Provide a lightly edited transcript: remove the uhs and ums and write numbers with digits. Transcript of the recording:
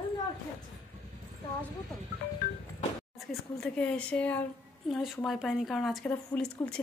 আর কি আছে, তা আসবো তো। আজকে স্কুল থেকে এসে আর সময় পাইনি, কারণ আজকে তো ফুল স্কুল ছিল।